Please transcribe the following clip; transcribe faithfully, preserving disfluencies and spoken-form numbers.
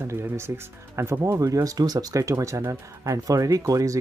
And Realme six. And for more videos, do subscribe to my channel, and for any queries you